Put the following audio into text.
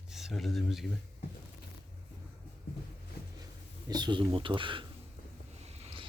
Söylediğimiz gibi Isuzu motor.